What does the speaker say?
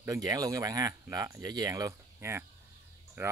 Đơn giản luôn các bạn ha. Đó, dễ dàng luôn nha.